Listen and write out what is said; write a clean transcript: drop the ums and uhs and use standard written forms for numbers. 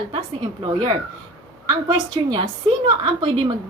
Kaltas ng employer. Ang question niya, sino ang pwede